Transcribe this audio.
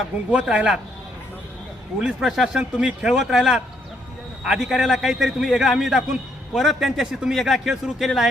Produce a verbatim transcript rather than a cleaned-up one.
गुंगवत राहिलात, पोलीस प्रशासन तुम्ही खेळवत राहिलात, अधिकाऱ्याला काहीतरी तुम्ही वेगळा आम्ही दाखवून परत त्यांच्याशी तुम्ही वेगळा खेळ सुरू केलेला आहे.